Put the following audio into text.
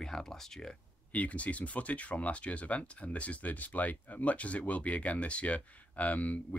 We had last year. Here you can see some footage from last year's event, and this is the display, much as it will be again this year. We